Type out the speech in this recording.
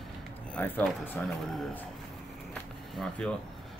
I felt it, so I know what it is. You want to feel it?